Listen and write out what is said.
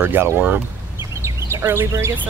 Bird got a worm. The early bird gets the